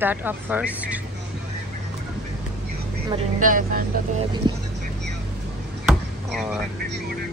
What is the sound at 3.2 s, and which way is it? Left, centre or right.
Speech, right.